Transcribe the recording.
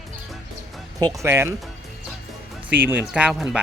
649,000 บาท